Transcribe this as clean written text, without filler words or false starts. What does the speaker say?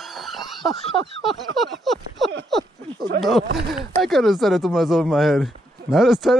No, I could have said it to myself in my head. Not as tight.